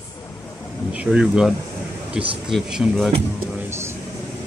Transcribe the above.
I'll show you got description right now, guys.